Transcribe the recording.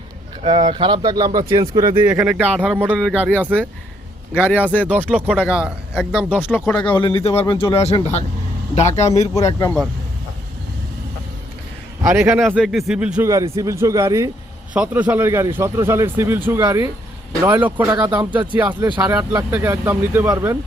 খারাপ থাকলে আমরা চেঞ্জ করে দিই। এখানে একটা 18 মডেলের গাড়ি আছে, 10 লক্ষ টাকা, একদম 10 লক্ষ টাকা হলে নিতে পারবেন। চলে আসেন ঢাকা মিরপুর 1 নম্বর। আর এখানে আছে একটি সিভিল শো গাড়ি, সিভিল শো গাড়ি 17 সালের গাড়ি, 17 সালের সিভিল শো গাড়ি, 9 লক্ষ টাকা দাম চাচ্ছি, আসলে 8.5 লাখ টাকা একদম নিতে পারবেন।